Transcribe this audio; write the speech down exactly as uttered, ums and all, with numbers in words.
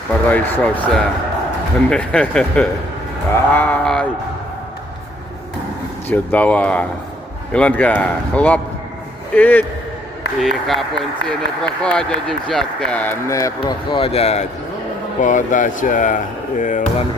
Пройшовся. Ай! Чудово. Ілонка, хлоп. І, і хапунці не проходять, дівчатка, не проходять. Подача Ілонка.